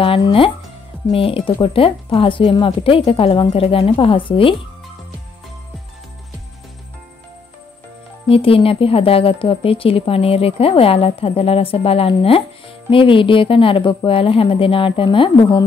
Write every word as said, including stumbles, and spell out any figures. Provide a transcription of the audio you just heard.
ගන්න. මේ එතකොට පහසුවෙන්ම අපිට ඒක කලවම් කරගන්න පහසුයි. මේ තියෙන්නේ අපි හදාගත්තු අපේ චිලි පනීර් එක. ඔයාලත් හදලා රස බලන්න. මේ වීඩියෝ එක නරඹපු ඔයාලා හැම දෙනාටම බොහොම